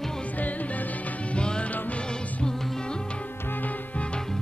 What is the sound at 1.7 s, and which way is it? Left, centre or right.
Music, left.